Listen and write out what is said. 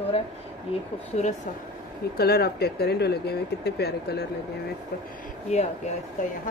हो रहा है। ये खूबसूरत सा ये कलर आप चेक करें जो लगे हुए, कितने प्यारे कलर लगे हुए हैं इस पर। ये आ गया इसका यहाँ।